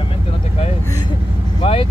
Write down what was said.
No te caes.